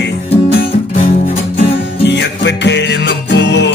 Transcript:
Як пекельно було.